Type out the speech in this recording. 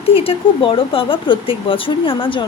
এটা খুব বড় পাওয়া। প্রত্যেক বছরই আমার।